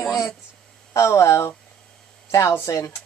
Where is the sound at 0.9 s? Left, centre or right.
Left.